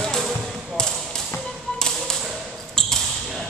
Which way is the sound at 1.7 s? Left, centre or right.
Centre.